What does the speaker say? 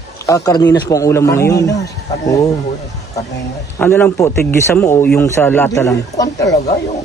Ah, karninas po ang ulam mo ngayon. Karninas. Karninas. Oo. Karninas. Ano lang po, tigisa mo o yung sa lata lang? Kwan talaga yung.